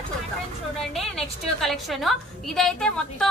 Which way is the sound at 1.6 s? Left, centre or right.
Centre.